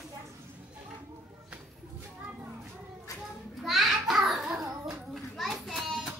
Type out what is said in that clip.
Bye.